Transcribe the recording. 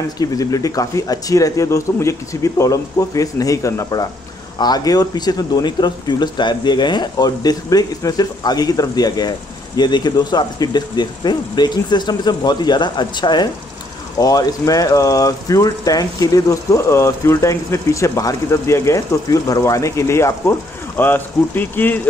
इसकी विजिबिलिटी काफ़ी अच्छी रहती है दोस्तों, मुझे किसी भी प्रॉब्लम को फेस नहीं करना पड़ा। आगे और पीछे इसमें दोनों तरफ ट्यूबलेस टायर दिए गए हैं और डिस्क ब्रेक इसमें सिर्फ आगे की तरफ दिया गया है। ये देखिए दोस्तों, आप इसकी डिस्क देख सकते हैं। ब्रेकिंग सिस्टम इसमें बहुत ही ज़्यादा अच्छा है। और इसमें फ्यूल टैंक के लिए दोस्तों, फ्यूल टैंक इसमें पीछे बाहर की तरफ दिया गया है, तो फ्यूल भरवाने के लिए आपको स्कूटी की